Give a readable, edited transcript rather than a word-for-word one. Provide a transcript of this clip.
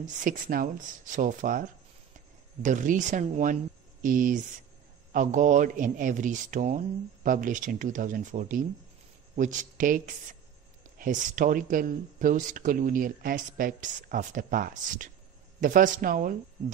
Six novels so far. The recent one is A God in Every Stone, published in 2014, which takes historical post-colonial aspects of the past. The first novel,